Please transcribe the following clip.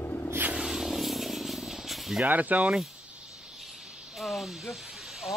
You got it, Tony? Just.